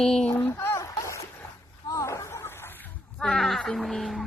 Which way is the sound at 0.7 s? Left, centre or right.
Left.